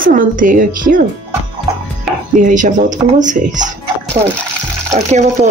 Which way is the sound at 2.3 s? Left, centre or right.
Right.